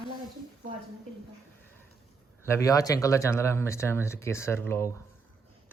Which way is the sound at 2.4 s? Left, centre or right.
Centre.